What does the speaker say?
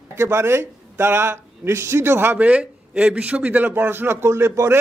একেবারে তারা নিশ্চিতভাবে এই বিশ্ববিদ্যালয়ে পড়াশোনা করলে পরে।